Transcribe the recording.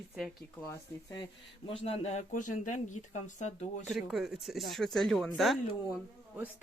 Це які класні. Це можна кожен день діткам в садочок. Що це льон, Це да? льон. Ось.